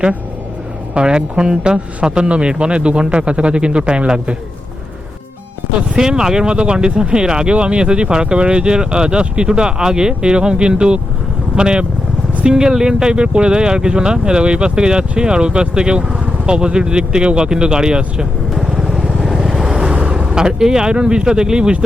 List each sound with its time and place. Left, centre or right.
0.9 s speech: right
6.0 s speech: centre
18.5 s vehicle: centre
19.9 s speech: right